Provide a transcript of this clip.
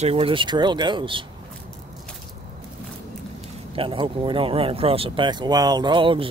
See where this trail goes. Kind of hoping we don't run across a pack of wild dogs.